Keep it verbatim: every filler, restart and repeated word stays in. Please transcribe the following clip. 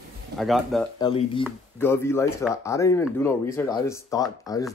I got the L E D Govee lights because I, I didn't even do no research. I just thought, I just